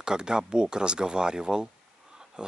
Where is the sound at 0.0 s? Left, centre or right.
Right.